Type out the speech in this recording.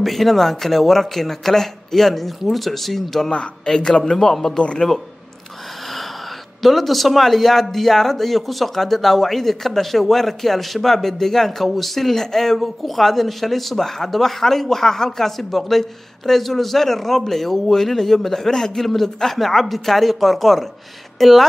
Warbixinadan kale, wararkeena kale ayaan idinkugula socodsiin doonaa ee galabnimo ama doornimo. Dowladda Soomaaliya diyaarad ayay kusoo qaaday dhaawacyadii ka dhashay weerarkii Al-Shabaab ee deegaanka Wisil ee ku qaadeen shalay subax. Haddaba xalay waxaa halkaasi booqday ra-iisul wasaare Roble oo uu weelinayo madaxweynaha Galmudug Axmed Cabdi Kaariye Qoorqoor. Ilaa.